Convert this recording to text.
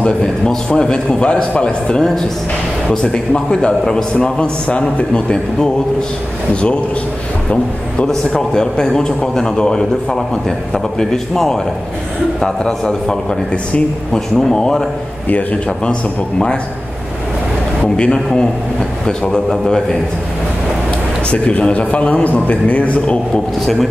Do evento. Bom, se for um evento com vários palestrantes, você tem que tomar cuidado para você não avançar no tempo dos outros. Então, toda essa cautela, pergunte ao coordenador: olha, eu devo falar quanto tempo? Estava previsto uma hora, está atrasado, eu falo 45, continua uma hora e a gente avança um pouco mais. Combina com o pessoal do evento. Isso aqui já falamos, não ter mesa ou púlpito ser muito